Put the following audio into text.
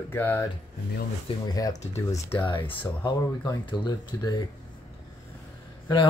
God, and the only thing we have to do is die. So how are we going to live today? And I